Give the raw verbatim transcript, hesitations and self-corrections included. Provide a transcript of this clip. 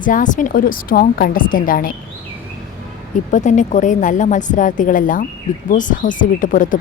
Jasmine ഒരു strong കണ്ടസ്റ്റന്റാണ്. ഇപ്പോൾ തന്നെ കുറേ നല്ല മത്സരാർത്ഥികളെല്ലാം big boss house വിട്ട് പുറത്തു.